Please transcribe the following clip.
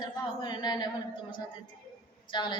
भावा बहिणी नाही नाही म्हणत तुम्हाला सांगते चांगलं.